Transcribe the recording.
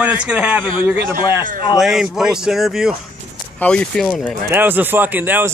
When it's gonna happen, but you're getting a blast. Oh, Lane, post interview. How are you feeling right now? That was.